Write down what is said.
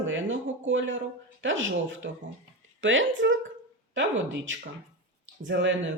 Зеленого кольору та жовтого, пензлик та водичка. Зеленою.